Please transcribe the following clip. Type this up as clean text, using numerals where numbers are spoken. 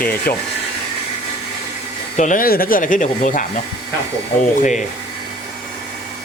จบ ส่วนเรื่องอื่นถ้าเกิดอะไรขึ้นเดี๋ยวผมโทรถามเนาะ ครับผม โอเค